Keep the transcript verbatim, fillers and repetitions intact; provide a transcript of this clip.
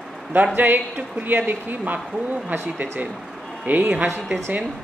দরজা একটু খুলিয়া দেখি মা খুব হাসিতেছেন। এই হাসিতেছেন।